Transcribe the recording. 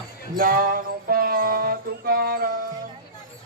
Dnyanoba Tukaram.